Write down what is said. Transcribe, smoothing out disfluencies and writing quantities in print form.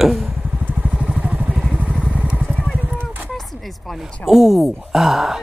Do you know where the Royal Crescent is by any chance? Oh,